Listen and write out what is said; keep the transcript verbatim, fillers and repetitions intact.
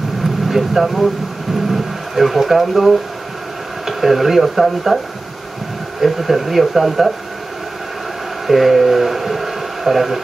Y estamos enfocando el río Santa. Este es el río Santa. Eh, para que